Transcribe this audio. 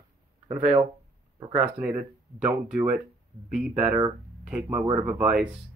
Gonna fail. Procrastinate it. Don't do it. Be better. Take my word of advice.